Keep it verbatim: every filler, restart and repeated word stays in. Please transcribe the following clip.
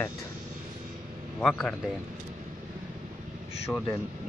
Vakardien. Šodien.